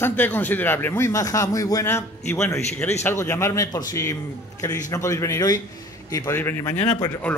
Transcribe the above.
Bastante considerable, muy maja, muy buena. Y bueno, y si queréis algo, llamarme por si queréis, no podéis venir hoy y podéis venir mañana, pues os lo